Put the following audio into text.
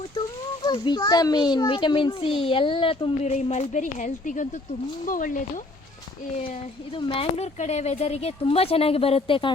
Vitamin C ಎಲ್ಲ ತುಂಬಿರೋ ಈ mulberry ಹೆಲ್ತಿಗಂತೂ ತುಂಬ ಒಳ್ಳೆಯದು. ಇದು ಮ್ಯಾಂಗ್ಳೂರ್ ಕಡೆ ವೆದರಿಗೆ ತುಂಬ ಚೆನ್ನಾಗಿ ಬರುತ್ತೆ.